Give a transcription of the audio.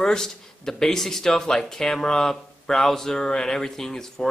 First, the basic stuff like camera, browser, and everything is working.